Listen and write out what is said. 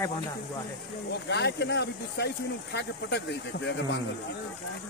बांधा हुआ है। वो गाय के ना अभी गुस्साई सुन उठा के पटक दही देखबे अगर बांधल होई।